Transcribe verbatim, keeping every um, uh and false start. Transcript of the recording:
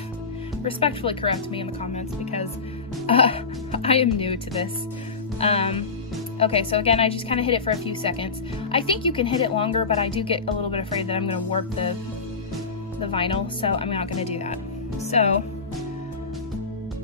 Respectfully correct me in the comments because uh, I am new to this. Um, okay, so again, I just kinda hit it for a few seconds. I think you can hit it longer, but I do get a little bit afraid that I'm gonna warp the, the vinyl, so I'm not gonna do that. So